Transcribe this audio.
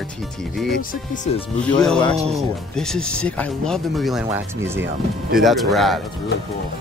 TV. How sick this is. Movieland Wax Museum. This is sick. I love the Movieland Wax Museum. Dude, that's rad. That's really cool.